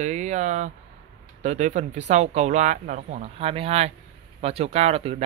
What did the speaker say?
tới phần phía sau cầu loa là nó khoảng là 22, và chiều cao là từ.